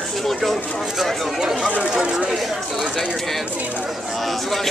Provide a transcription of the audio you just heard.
It'll go. Is that your hand?